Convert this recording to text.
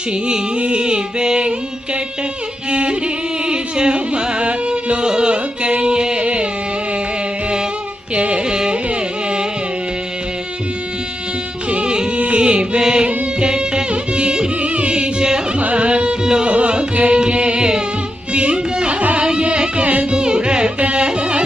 Shri Venkata ಗಿರೀಶಮ ಲೋಕಯೇ. Shri Venkata ಗಿರೀಶಮ ಲೋಕಯೇ Vinayaka Duraga.